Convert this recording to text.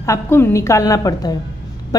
आपको निकालना पड़ता है।